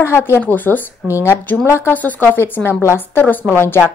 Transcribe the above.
Perhatian khusus mengingat jumlah kasus COVID-19 terus melonjak.